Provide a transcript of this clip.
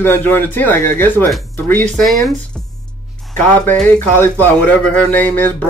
Gonna join the team. Like, I guess what, 3 Saiyans? Cabba, Caulifla, whatever her name is,